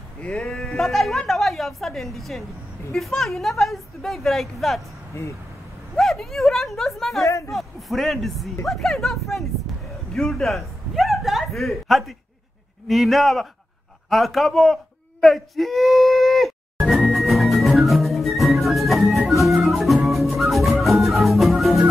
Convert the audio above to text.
But I wonder why you have suddenly changed. Before you never used to bathe like that. Where did you learn those manners from? Friends. What kind of friends? Builders. Builders? Hati ninaaba akabombeki.